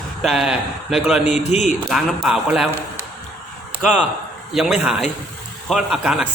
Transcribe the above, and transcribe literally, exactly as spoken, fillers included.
แต่ในกรณีที่ล้างน้ำเปล่าก็แล้ว ก็ยังไม่หาย เพราะอาการอัก